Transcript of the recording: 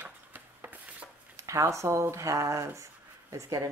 Household has, let's get